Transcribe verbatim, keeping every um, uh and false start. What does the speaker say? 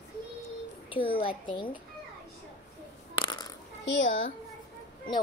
Two, I think. Here. No.